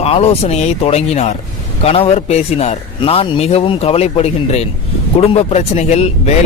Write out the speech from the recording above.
ஆலோசனையை தொடங்கினார். கணவர் பேசினார். நான் மிகவும் கவலைப்படுகின்றேன். குடும்ப பிரச்சனைகள், வேலை.